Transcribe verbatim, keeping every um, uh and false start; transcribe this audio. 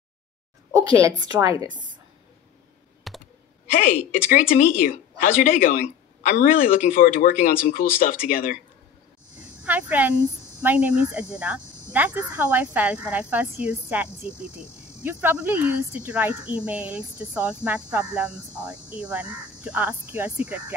Okay, let's try this. Hey, it's great to meet you. How's your day going? I'm really looking forward to working on some cool stuff together. Hi friends, my name is Ajuna. That is how I felt when I first used ChatGPT. You've probably used it to write emails, to solve math problems, or even to ask your secret.